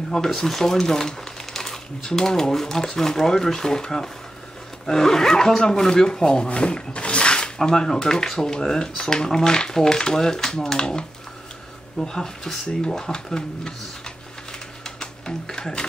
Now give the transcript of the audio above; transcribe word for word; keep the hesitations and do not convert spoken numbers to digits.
I'll get some sewing done. And tomorrow you'll have some embroidery to look at. Um, because I'm going to be up all night, I might not get up till late, so I might post late tomorrow. We'll have to see what happens. Okay.